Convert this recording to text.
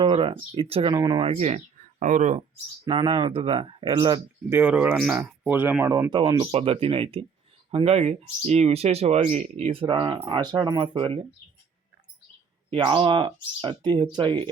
ಅವರವರ ಇಚ್ಛೆಗನುಗುಣವಾಗಿ ಅವರು ನಾನಾ ವಿಧದ ಎಲ್ಲ ದೇವರುಗಳನ್ನು ಪೂಜೆ ಮಾಡುವಂಥ ಒಂದು ಪದ್ಧತಿಯೂ ಐತಿ. ಹಾಗಾಗಿ ಈ ವಿಶೇಷವಾಗಿ ಈ ಆಷಾಢ ಮಾಸದಲ್ಲಿ ಯಾವ ಅತಿ ಹೆಚ್ಚಾಗಿ.